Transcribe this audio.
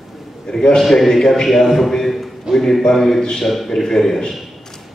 Εργάστηκαν και κάποιοι άνθρωποι που είναι υπάλληλοι της περιφέρειας.